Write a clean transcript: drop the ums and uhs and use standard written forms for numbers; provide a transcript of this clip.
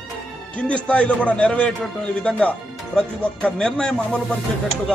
కింది స్థాయిలో కూడా నెరవేరేటటువంటి విధంగా ప్రతి ఒక్క నిర్ణయం అమలు పరిచేటట్లుగా.